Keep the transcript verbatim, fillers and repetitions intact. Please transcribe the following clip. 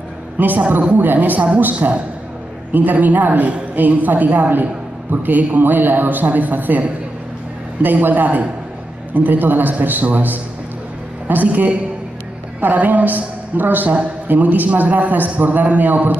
Nesa procura, nesa busca interminable e infatigable, porque como ela o sabe facer, da igualdade entre todas as persoas. Así que, parabéns, Rosa, e moitísimas grazas por darme a oportunidade.